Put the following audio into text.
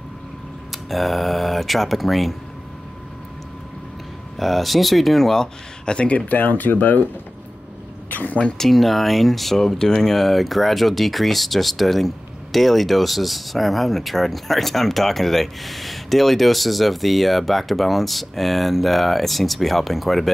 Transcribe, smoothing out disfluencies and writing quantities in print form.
Tropic Marine. Seems to be doing well. I think it's down to about 29, so doing a gradual decrease, just doing daily doses. Sorry, I'm having a hard time talking today. Daily doses of the Bactobalance, and it seems to be helping quite a bit.